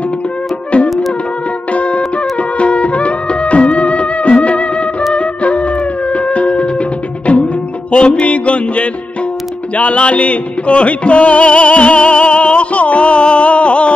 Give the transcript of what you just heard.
হবিগঞ্জের জালালি কহিত।